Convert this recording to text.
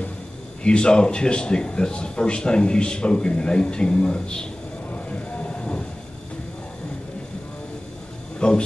He's autistic. That's the first thing he's spoken in 18 months. Folks,